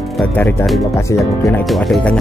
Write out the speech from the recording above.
Kita cari-cari lokasi yang lebih enak. Itu ada ikannya.